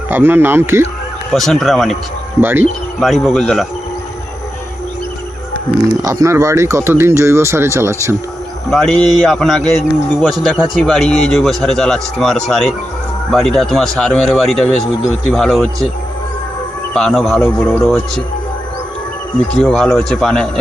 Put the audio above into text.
আপনার নাম কি? প্রসন্ন প্রামাণিক। বাড়ি? বাড়ি বকুলতলা। আপনার বাড়ি কতদিন জৈব সারে চালাচ্ছেন? বাড়ি আপনাকে 2 বছর দেখাচ্ছি, বাড়ি এই জৈব সারে চালাচ্ছি। তোমার সারে বাড়িটা তোমার সার মেরে বাড়িটা বেশ উদ্যোক্তি ভালো হচ্ছে, পানও ভালো বড় বড় হচ্ছে, বিক্রিও ভালো হচ্ছে পানে।